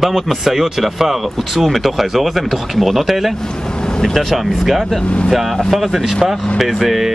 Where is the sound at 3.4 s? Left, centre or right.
Left.